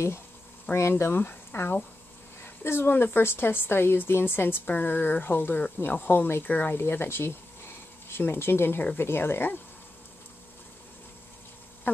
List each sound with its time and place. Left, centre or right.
0.7 s speech: left
1.1 s speech: left
2.4 s speech: left